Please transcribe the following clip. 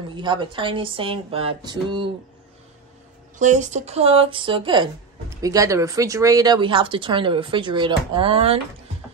You have a tiny sink, but two places to cook, so good. We got the refrigerator. We have to turn the refrigerator on.